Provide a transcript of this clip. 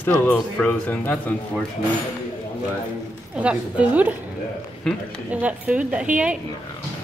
Still a little frozen. That's unfortunate. But is that food? Hmm? Is that food that he ate? No.